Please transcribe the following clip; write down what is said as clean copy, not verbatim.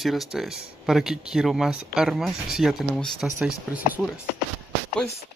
Decir ustedes, ¿para qué quiero más armas si ya tenemos estas 6 preciosuras? Pues.